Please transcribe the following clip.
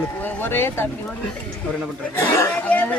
ஒரே தம்பி. அவர் என்ன பண்றாரு?